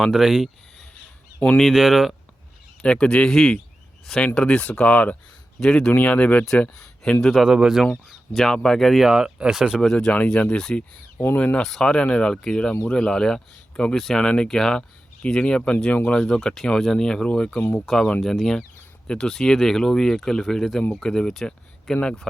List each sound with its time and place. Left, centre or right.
0.0 s speech: centre
1.7 s speech: centre
2.8 s speech: centre
5.5 s speech: centre
5.9 s speech: left; by 9.8 s centre
9.8 s speech: centre
10.1 s speech: centre
11.6 s speech: centre
13.9 s speech: centre
14.2 s speech: centre